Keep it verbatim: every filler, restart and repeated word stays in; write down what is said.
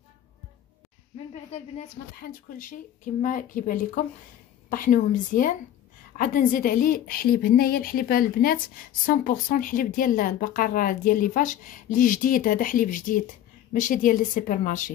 من بعد البنات ما طحنت كلشي كما كيبان لكم، طحنوه مزيان. عاد نزيد عليه حليب. هنايا الحليب البنات مية في المية الحليب ديال البقر ديال les vaches اللي جديد، هذا حليب جديد ماشي ديال les supermarchés.